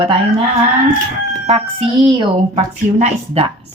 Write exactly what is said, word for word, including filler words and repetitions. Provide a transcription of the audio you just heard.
Tayo ng paksiw. Paksiw na isda.